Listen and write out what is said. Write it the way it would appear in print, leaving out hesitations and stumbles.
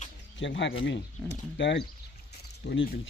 เชียงไพ่ก็มี แต่ตัวนี้เป็น